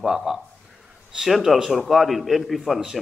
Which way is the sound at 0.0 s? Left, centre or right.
Centre.